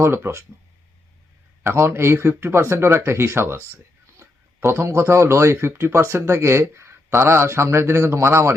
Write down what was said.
হলো প্রশ্ন। এখন এই 50%-এর একটা হিসাব আছে। প্রথম কথা হলো, এই 50% থেকে তারা সামনের দিনে কিন্তু মারামারি।